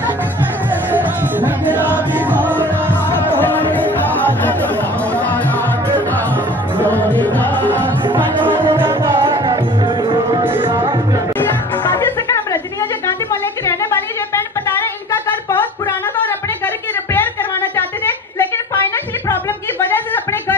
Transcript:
बाजी, उसका नाम रजनी है, जो गांधी मोहल्ले की रहने वाली है। ये बहन बता रहे हैं, इनका घर बहुत पुराना था और अपने घर की रिपेयर करवाना चाहते थे, लेकिन फाइनेंशियली प्रॉब्लम की वजह से अपने घर।